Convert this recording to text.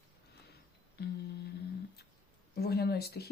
Вогняної стихії.